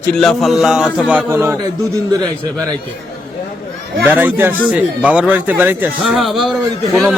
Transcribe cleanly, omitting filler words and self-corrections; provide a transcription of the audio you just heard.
চিল্লা ফাল্লা অথবা কোনো দুদিন ধরে আইছে বেড়াইতে। বেড়াইতে আসছে, বাবার বাড়িতে বেড়াইতে আসছে। হ্যাঁ, বাবার বাড়িতে। কোনো।